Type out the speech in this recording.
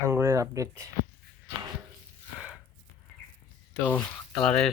আঙ্গুরের আপডেট। তো কালারের।